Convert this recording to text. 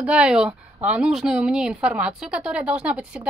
Предлагаю нужную мне информацию, которая должна быть всегда.